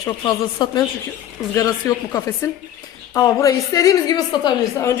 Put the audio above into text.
Çok fazla ıslatmayalım çünkü ızgarası yok bu kafesin. Ama burayı istediğimiz gibi ıslatabiliriz. Önce